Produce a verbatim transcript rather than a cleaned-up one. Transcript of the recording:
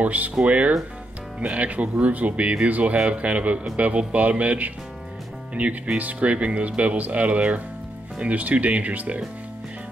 More square than the actual grooves will be. These will have kind of a, a beveled bottom edge, and you could be scraping those bevels out of there, and there's two dangers there.